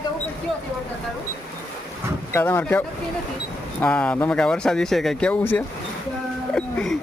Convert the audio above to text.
કા તમારે કેવું? હા, તમે કાંઈ વરસાદ વિશે કઈ કેવું છે?